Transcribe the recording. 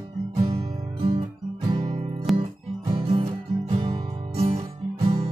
(no speech)